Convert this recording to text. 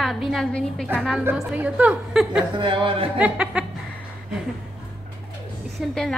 Bine ați venit pe canalul nostru YouTube. E a treia oară. Suntem la